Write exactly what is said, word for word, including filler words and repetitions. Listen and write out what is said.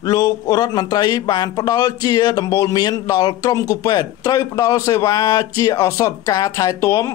លោករដ្ឋមន្ត្រីបានផ្ដល់ជាដំបូន្មានដល់ក្រុមគ្រូពេទ្យត្រូវផ្ដល់សេវាជាឱសថការថែទាំ។